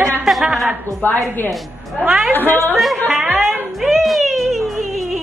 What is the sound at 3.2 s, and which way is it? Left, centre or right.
Speech, centre.